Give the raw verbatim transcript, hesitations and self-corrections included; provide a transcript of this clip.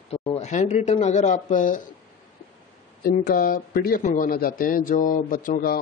तो hand written अगर आप इनका P D F मंगवाना चाहते हैं जो बच्चों का।